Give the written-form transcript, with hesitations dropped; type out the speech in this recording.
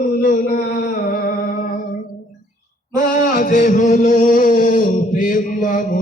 তুলনা। মাঝে হলো প্রেম।